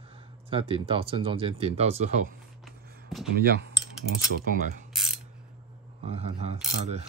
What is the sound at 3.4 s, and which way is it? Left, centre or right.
Cutlery, right.